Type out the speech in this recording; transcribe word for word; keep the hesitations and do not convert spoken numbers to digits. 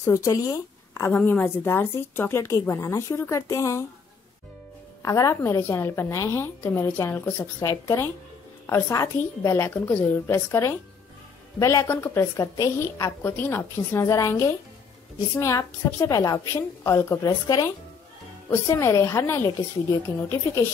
सो चलिए अब हम ये मज़ेदार सी चॉकलेट केक बनाना शुरू करते हैं। अगर आप मेरे चैनल पर नए हैं तो मेरे चैनल को सब्सक्राइब करें और साथ ही बेल आइकन को ज़रूर प्रेस करें। बेल आइकन को प्रेस करते ही आपको तीन ऑप्शंस नजर आएंगे, जिसमें आप सबसे पहला ऑप्शन ऑल को प्रेस करें। उससे मेरे हर नए लेटेस्ट वीडियो की नोटिफिकेशन।